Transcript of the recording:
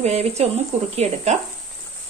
വേവിച്ച് ഒന്ന് കുറുക്കിയെടുക്കാം.